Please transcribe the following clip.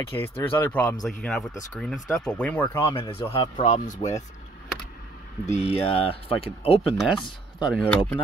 Case, there's other problems like you can have with the screen and stuff, but way more common is you'll have problems with the, if I can open this, I thought I knew how to open that.